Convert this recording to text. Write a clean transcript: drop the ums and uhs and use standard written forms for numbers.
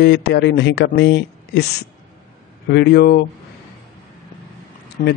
तैयारी नहीं करनी। इस वीडियो में।